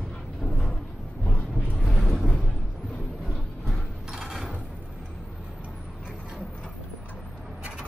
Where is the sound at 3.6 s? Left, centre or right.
Centre.